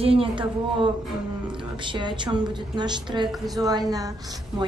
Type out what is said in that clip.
Того, вообще, о чем будет наш трек визуально, мой.